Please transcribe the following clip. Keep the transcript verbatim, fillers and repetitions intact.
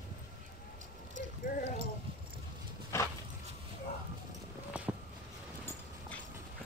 Good girl.